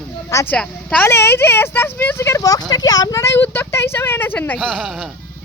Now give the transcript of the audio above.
আচ্ছা, তাহলে এই যে এস দাস মিউজিকের বক্সটা কি আপনারাই উদ্যোক্তা হিসেবে এনেছেন নাকি? হ্যাঁ হ্যাঁ হ্যাঁ।